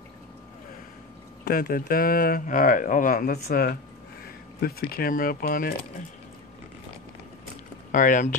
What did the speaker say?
Da, da, da. All right, hold on. Let's lift the camera up on it. All right, I'm